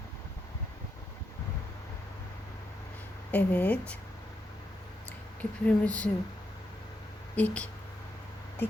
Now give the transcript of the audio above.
Evet. Güpürümüzü ilk.